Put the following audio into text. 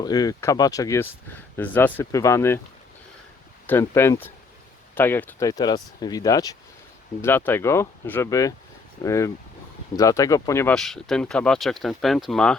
Kabaczek jest zasypywany, ten pęd, tak jak tutaj teraz widać, dlatego, ponieważ ten kabaczek, ten pęd ma